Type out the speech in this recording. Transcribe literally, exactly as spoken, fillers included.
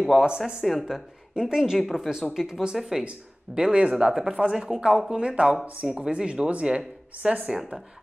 Igual a sessenta. Entendi, professor, o que que você fez. Beleza, dá até para fazer com cálculo mental. cinco vezes doze é sessenta.